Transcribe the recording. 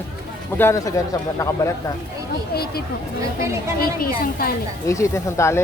Magkano sa gano'n sa nakabalat na? 80 po. 80 isang tali. 80 isang tali.